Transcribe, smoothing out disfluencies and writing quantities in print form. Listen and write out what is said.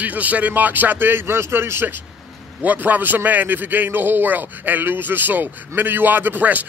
Jesus said in Mark chapter 8, verse 36, what profits a man if he gain the whole world and lose his soul? Many of you are depressed.